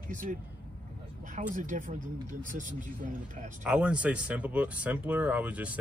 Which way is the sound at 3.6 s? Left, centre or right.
Centre.